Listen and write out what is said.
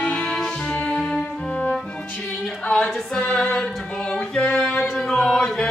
Učiň, ať ze dvou jedno.